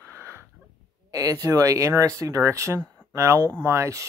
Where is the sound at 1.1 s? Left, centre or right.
Right.